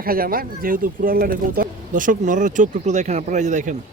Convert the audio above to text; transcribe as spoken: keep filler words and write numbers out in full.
দেখা যায় না, যেহেতু পুরান লাইনের কবুতর। দর্শক, নরের চোখ একটু দেখেন আপনারা, এই যে দেখেন।